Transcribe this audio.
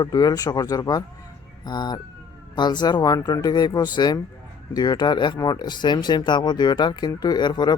Dual শক observer. আর Pulsar 125ও same, দুইটার এক same same থাকবো দুইটার, কিন্তু এরপরে।